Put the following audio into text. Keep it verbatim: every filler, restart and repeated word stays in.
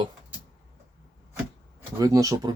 Видно, що.